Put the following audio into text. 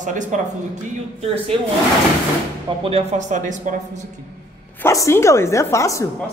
Desse parafuso aqui e o terceiro ângulo para poder afastar desse parafuso aqui. Facinho, Cauê, é fácil.